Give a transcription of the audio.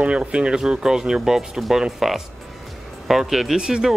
From your fingers will cause new bulbs to burn fast. Okay, this is the